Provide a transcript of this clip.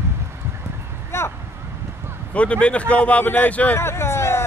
Ja. Goed naar binnen gekomen, Abbenezer.